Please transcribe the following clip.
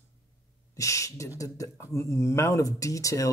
The amount of detail